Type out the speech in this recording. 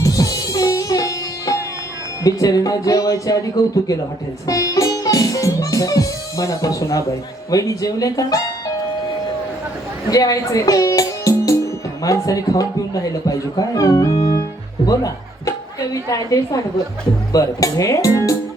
बिचारीनं जेवायच्या आधी कौतुक केलं हॉटेलचं. मनापासून आभारी. वहिनी, जेवले का? जेवायचे. माणसाने खाऊन पिऊन राहिलं पाहिजे. काय बोला. कविता अजय सांडगोळ. बर, पुढे.